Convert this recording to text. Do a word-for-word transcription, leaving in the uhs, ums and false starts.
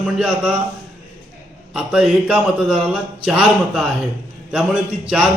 म्हणजे आता आता एका मतदाराला चार मतं आहेत, त्यामुळे ती चार.